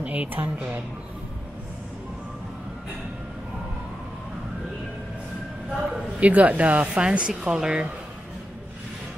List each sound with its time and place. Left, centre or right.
0.0 s speech: right
5.9 s a sound: centre
6.2 s speech: right